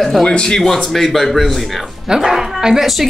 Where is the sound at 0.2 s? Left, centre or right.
Centre.